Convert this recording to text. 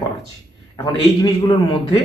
করাচ্ছি। এখন এই জিনিসগুলোর মধ্যে।